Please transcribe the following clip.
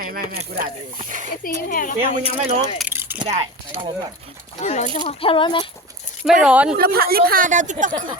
ไม่กูด่าตัวเอง FC แพร เปียมึงยังไม่ล้มไม่ได้ต้องล้มก่อน ร้อนจังวะแพรร้อนไหม ไม่ร้อน แล้วพารีบพาดาว TikTok.